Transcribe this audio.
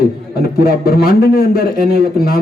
અને પૂરા બ્રહ્માંડની અંદર એને એક નામ.